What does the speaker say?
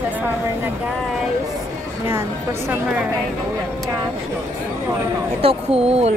Summer na, guys. Yan, for summer. Ito cool.